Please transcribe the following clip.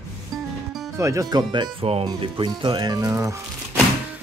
So I just got back from the printer and